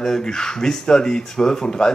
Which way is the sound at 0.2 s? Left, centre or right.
Centre.